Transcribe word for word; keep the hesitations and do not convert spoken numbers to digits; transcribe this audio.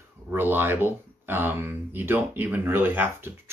Reliable. Um, you don't even really have to